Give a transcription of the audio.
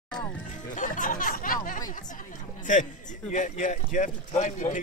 No, wait. You have to time the.